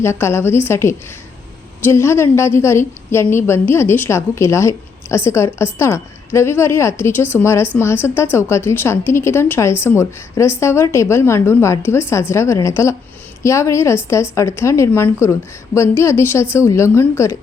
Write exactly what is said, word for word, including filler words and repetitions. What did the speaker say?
या कालावधीसाठी जिल्हा दंडाधिकारी यांनी बंदी आदेश लागू केला आहे. असे कर असताना रविवारी रात्रीच्या सुमारास महासत्ता चौकातील शांतिनिकेतन शाळेसमोर रस्त्यावर टेबल मांडून वाढदिवस साजरा करण्यात आला. यावेळी रस्त्यास अडथळा निर्माण करून बंदी आदेशाचं उल्लंघन कर.